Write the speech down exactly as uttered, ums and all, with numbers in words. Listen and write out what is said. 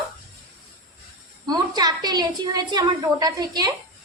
মোট চারটে লেচি হয়েছে আমার ডোটা থেকে।